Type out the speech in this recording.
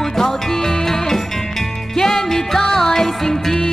草甸，甜蜜在心底。